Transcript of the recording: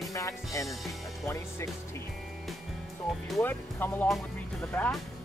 Max Energi, a 2016. So if you would, come along with me to the back.